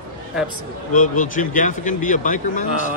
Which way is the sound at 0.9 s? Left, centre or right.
Left.